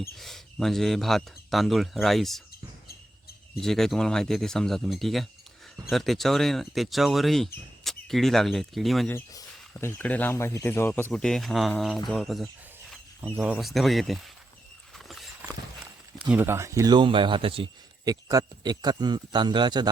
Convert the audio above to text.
म्हणजे भात, तांदूळ, राईस, जे काही तुम्हाला माहिती आहे ते समजा तुम्ही, ठीक आहे. तर त्याच्यावरही किडी लागली आहेत. किडी म्हणजे आता इकडे लांब आहे, इथे जवळपास कुठे, हां, जवळपास, जवळपास ते बघ इथे, ही बघा, ही लोंब आहे भाताची. एका एका तांदळाच्या.